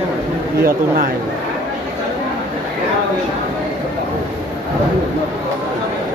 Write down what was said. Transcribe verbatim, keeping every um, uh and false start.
Iya, tunai.